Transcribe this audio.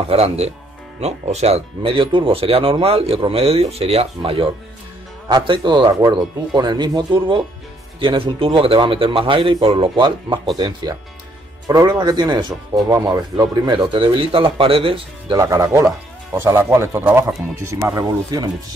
Grande, ¿no? O sea, medio turbo sería normal y otro medio sería mayor. Hasta ahí todo de acuerdo. Tú con el mismo turbo tienes un turbo que te va a meter más aire y por lo cual más potencia. ¿Problema que tiene eso? Pues vamos a ver. Lo primero, te debilitan las paredes de la caracola, cosa la cual esto trabaja con muchísimas revoluciones, muchísimas.